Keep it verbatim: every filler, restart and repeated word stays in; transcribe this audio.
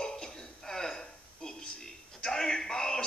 Uh, oopsie. Dang it, boss!